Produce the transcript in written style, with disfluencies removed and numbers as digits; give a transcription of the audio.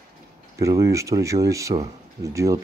Впервые в истории человечества сделал.